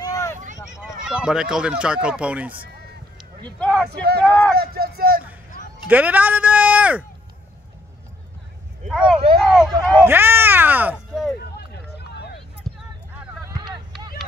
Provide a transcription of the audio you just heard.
But I call them charcoal ponies. Get back, get back! Get it out of there! Out, out, out! Yeah!